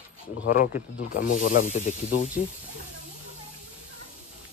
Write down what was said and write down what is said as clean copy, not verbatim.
ଘର କେତେ ଦୂର କାମ ଗଲା ମୁଁ ଟିକେ ଦେଖିଦେଉଛି।